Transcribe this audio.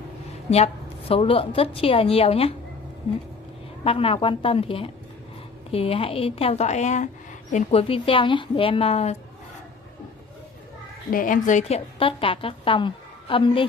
Nhập số lượng rất chi là nhiều nhé. Bác nào quan tâm thì hãy theo dõi đến cuối video nhé, để em giới thiệu tất cả các dòng âm ly.